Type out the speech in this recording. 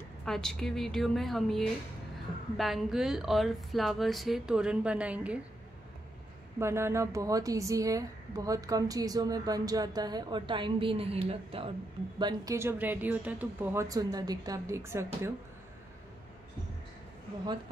आज के वीडियो में हम ये बैंगल और फ्लावर से तोरण बनाएंगे। बनाना बहुत इजी है, बहुत कम चीज़ों में बन जाता है और टाइम भी नहीं लगता, और बन के जब रेडी होता है तो बहुत सुंदर दिखता है। आप देख सकते हो, बहुत।